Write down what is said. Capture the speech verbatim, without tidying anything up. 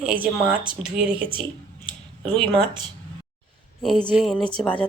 এই যে মাছ ধুয়ে রেখেছি, রুই মাছ। এই যে এনেছে বাজার।